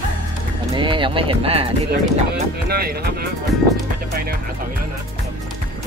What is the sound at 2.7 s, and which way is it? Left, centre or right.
Speech, right.